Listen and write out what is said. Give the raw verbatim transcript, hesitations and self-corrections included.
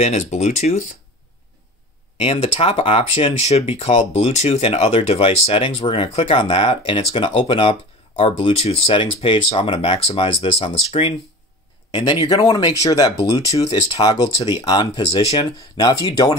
Is Bluetooth. And the top option should be called Bluetooth and Other Device Settings. We're gonna click on that and it's gonna open up our Bluetooth settings page. So I'm gonna maximize this on the screen. And then you're gonna wanna make sure that Bluetooth is toggled to the on position. Now, if you don't